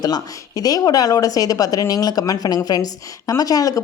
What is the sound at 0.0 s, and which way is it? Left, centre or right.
A woman's voice, left.